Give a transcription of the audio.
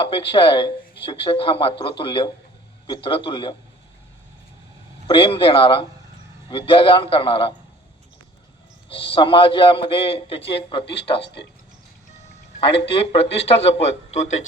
अपेक्षा आहे, शिक्षक हा मातृतुल्य, पितृतुल्य, प्रेम देणारा, विद्यादान करणारा, समाजामध्ये त्याची एक प्रतिष्ठा असते आणि ती प्रतिष्ठा जपत तो त्याची.